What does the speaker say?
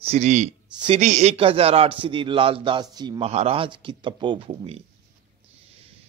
श्री श्री 1008 श्री लालदास जी महाराज की तपोभूमि।